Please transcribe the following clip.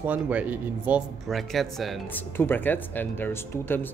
One where it involves brackets and two brackets, and there is two terms.